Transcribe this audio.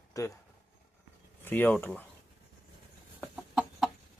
விட்டு ஃப்ரீயாக விட்டுடலாம்.